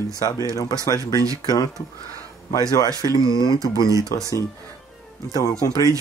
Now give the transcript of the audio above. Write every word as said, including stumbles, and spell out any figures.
Sabe? Ele é um personagem bem de canto, mas eu acho ele muito bonito, assim. Então, eu comprei.